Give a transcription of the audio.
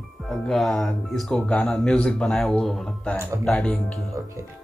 इसको गाना म्यूजिक बनाया वो लगता है डैडी यंकी। Okay.